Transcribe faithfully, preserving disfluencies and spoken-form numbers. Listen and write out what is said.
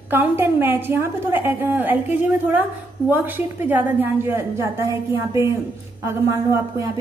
Count and match, यहाँ पे थोड़ा एल के जी में थोड़ा वर्कशीट पे ज़्यादा ध्यान जाता है कि यहाँ पे अगर मान लो आपको यहाँ पे।